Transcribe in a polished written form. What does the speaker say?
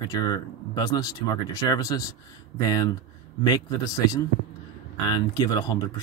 Your business, to market your services, then make the decision and give it 100%.